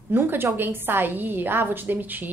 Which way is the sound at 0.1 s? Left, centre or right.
Right.